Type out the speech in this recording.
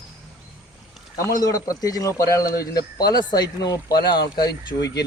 നമ്മളിതിവിടെ പ്രത്യേകിച്ച് നിങ്ങൾ പറയാനുള്ളതെന്ന് വെച്ചിട്ടുണ്ടെങ്കിൽ പല സൈറ്റിൽ നിന്ന് പല ആൾക്കാരും ചോദിക്കലുണ്ട്.